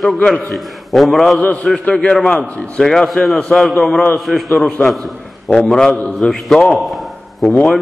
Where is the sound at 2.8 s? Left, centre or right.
Centre.